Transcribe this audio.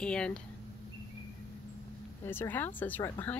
And those are houses right behind.